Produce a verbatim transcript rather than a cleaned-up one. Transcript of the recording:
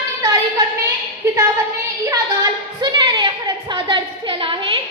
تاريخن ۾، ڪتابن ۾ اها ڳالهه سنهري اکرن سان درج ٿيل آهي.